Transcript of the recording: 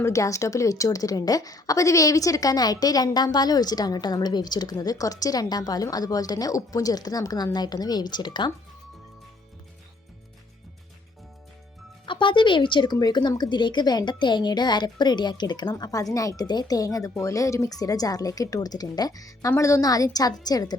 നമ്മൾ ഗ്യാസ് സ്റ്റോപ്പിൽ വെച്ച് കൊടുത്തിട്ടുണ്ട്. അപ്പോൾ ഇത് വേവിച്ചെടുക്കാനായിട്ട് രണ്ടാം പാൽ ഒഴിച്ചിട്ടാണ് കേട്ടോ നമ്മൾ വേവിച്ചെടുക്കുന്നത്. കുറച്ച് രണ്ടാം പാലും അതുപോലെ തന്നെ ഉപ്പും ചേർത്ത് നമുക്ക് നന്നായിട്ടൊന്ന് വേവിച്ചെടുക്കാം. അപ്പോൾ അത് വേവിച്ചെടുക്കുമ്പോഴേക്കും നമുക്ക് ഇതിലേക്ക് വേണ്ട തേങ്ങയുടെ അരപ്പ് റെഡിയാക്കി എടുക്കണം. അപ്പോൾ അതിനായിട്ട് ഇതേ തേങ്ങ അതുപോലെ ഒരു മിക്സിയുടെ ജാറിലേക്ക് ഇട്ട് കൊടുത്തിട്ടുണ്ട്. നമ്മളിതൊന്ന് ആദ്യം ചതച്ചെടുത്തിട്ട്.